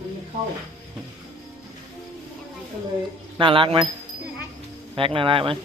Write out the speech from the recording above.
มันไม่เข้า ก็เลย น่ารักไหม แม็กน่ารักไหม?